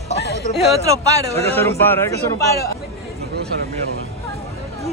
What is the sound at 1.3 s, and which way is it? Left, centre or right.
Speech, centre.